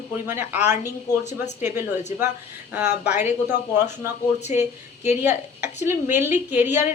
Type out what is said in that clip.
পরিমাণে আর্নিং করছে বা স্টেবল হয়েছে বা বাইরে কোথাও পড়াশোনা করছে, career, actually mainly কেরিয়ারের।